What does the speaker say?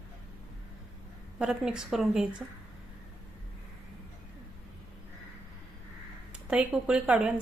परत मिक्स करून घ्यायचं. आता एक उकळी काढूया.